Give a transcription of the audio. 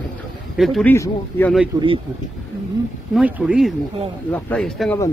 El turismo, ya no hay turismo. No hay turismo, las playas están abandonadas.